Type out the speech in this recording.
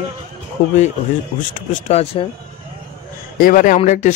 খুবই হুষ্টপুষ্ট আছে। এবারে আমরা একটি।